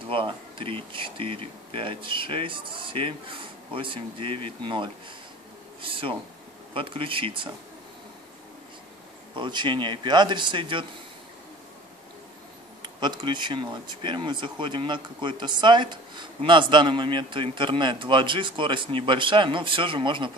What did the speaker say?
2, 3, 4, 5, 6, 7, 8, 9, 0. Все. Подключиться. Получение IP-адреса идет. Подключено. Теперь мы заходим на какой-то сайт. У нас в данный момент интернет 2G, скорость небольшая, но все же можно.